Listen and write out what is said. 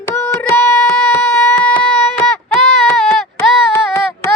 বন্ধুরে।